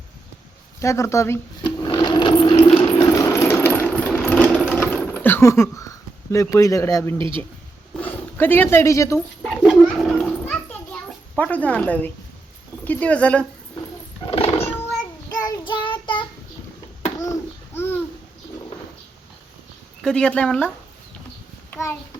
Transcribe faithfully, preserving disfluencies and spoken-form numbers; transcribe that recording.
काय करतो अभि? लय पहिलं कडे अभिन डीजे. कधी घेतलाय डीजे तू? पाठवून आणलाय होय. किती दिवस झालं? कधी घेतलाय म्हणला?